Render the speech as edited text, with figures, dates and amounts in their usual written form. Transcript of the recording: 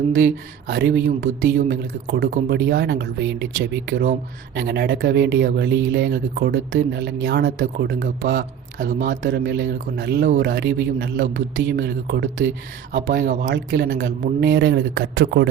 அறிவையும் புத்தியும் எங்களுக்கு கொடுக்கும்படியாக நாங்கள் வேண்டி செபிக்கிறோம். நாங்கள் நடக்க வேண்டிய வழியில் எங்களுக்கு கொடுத்து நல்ல ஞானத்தை கொடுங்கப்பா. அது மாத்திரமில்லை, எங்களுக்கு நல்ல ஒரு அறிவையும் நல்ல புத்தியும் எங்களுக்கு கொடுத்து அப்பா எங்கள் வாழ்க்கையில் நாங்கள் முன்னேற எங்களுக்கு கற்றுக்.